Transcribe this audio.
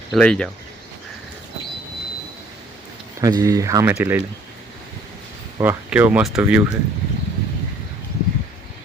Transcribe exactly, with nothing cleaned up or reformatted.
લઈ જાઓ. હજી સામેથી લઈ લઉં. વાહ, કેવો મસ્ત વ્યૂ છે.